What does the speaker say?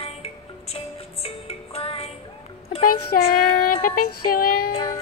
拍拍手啊，拍拍手啊。